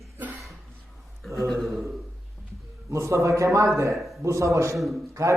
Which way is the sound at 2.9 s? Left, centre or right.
Right.